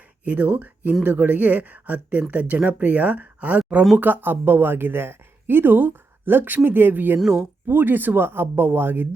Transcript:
ಇದು ಹಿಂದೂಗಳಿಗೆ ಅತ್ಯಂತ ಜನಪ್ರಿಯ ಪ್ರಮುಖ ಹಬ್ಬವಾಗಿದೆ. ಇದು ಲಕ್ಷ್ಮೀ ದೇವಿಯನ್ನು ಪೂಜಿಸುವ ಹಬ್ಬವಾಗಿದ್ದು.